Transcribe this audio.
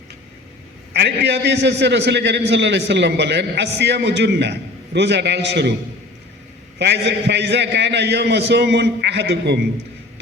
আরেকটি হাদিস হচ্ছে রসুল করিম সাল্লাল্লাহু আলাইহি সাল্লাম বলেন, আসিয়ামু জুন্নাহ, রোজা ডাল স্বরূপ। ফাইজা কানা ইয়াউমু সাওমুন আহাদুকুম,